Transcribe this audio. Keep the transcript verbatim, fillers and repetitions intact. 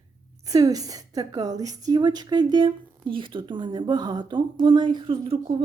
Це ось така листівочка йде. Їх тут у мене багато, вона їх роздрукувала.